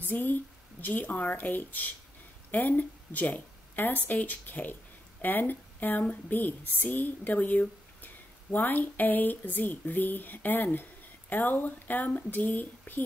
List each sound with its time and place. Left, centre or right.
0.0 s speech: left